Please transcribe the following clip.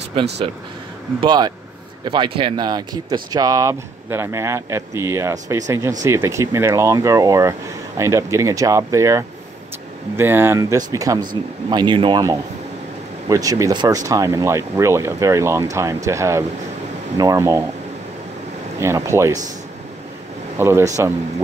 Expensive. But if I can keep this job that I'm at the space agency, if they keep me there longer or I end up getting a job there, then this becomes my new normal, which should be the first time in like really a very long time to have normal in a place. Although there's some